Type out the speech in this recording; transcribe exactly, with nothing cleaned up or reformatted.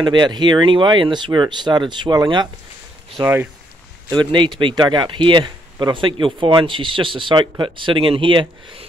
About here anyway, and this is where it started swelling up, so it would need to be dug up here, but I think you'll find she's just a soak pit sitting in here.